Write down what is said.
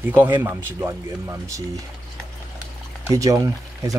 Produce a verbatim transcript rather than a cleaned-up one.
伊讲彼嘛毋是乱源，嘛毋是彼种彼啥。